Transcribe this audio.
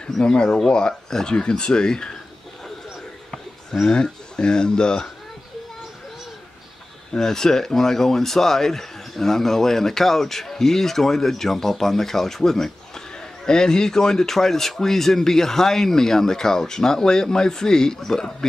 no matter what, as you can see. All right, and that's it. When I go inside and I'm going to lay on the couch, he's going to jump up on the couch with me. And he's going to try to squeeze in behind me on the couch. Not lay at my feet, but